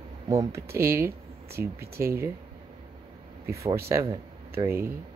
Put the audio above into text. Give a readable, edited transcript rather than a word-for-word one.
1 potato, 2 potato, before 7. 3.